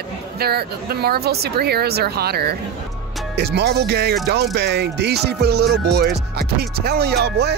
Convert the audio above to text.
The Marvel superheroes are hotter. It's Marvel Gang or Don't Bang, DC for the little boys. I keep telling y'all, boy.